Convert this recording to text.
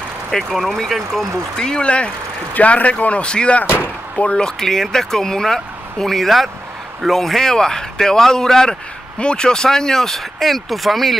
Económica en combustible, ya reconocida por los clientes como una unidad longeva. Te va a durar muchos años en tu familia.